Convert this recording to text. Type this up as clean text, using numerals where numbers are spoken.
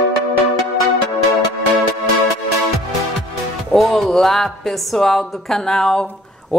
Olá, pessoal do canal!